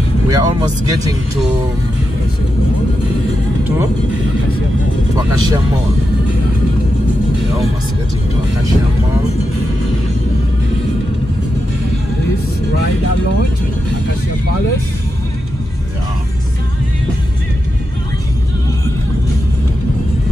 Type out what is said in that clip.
We are almost getting to Acacia Mall. We are almost getting to Acacia Mall. This Rider Lodge, Acacia Palace. Yeah.